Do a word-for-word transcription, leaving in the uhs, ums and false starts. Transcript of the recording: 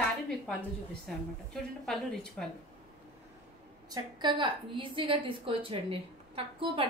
శారీ మీకు పళ్ళు చూపిస్తాను అనమాట. చూడండి పళ్ళు, రిచ్ పళ్ళు, చక్కగా ఈజీగా తీసుకోవచ్చండి. తక్కువ.